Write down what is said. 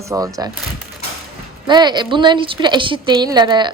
Olacak. Ve bunların hiçbiri eşit değil. Lara.